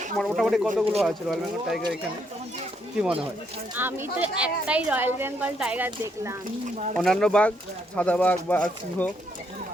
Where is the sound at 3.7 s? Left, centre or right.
Centre.